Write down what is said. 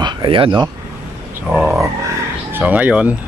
Ayan, no? So ngayon,